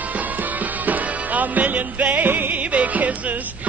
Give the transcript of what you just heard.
A million baby kisses.